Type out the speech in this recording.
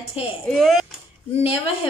Yeah. Never have.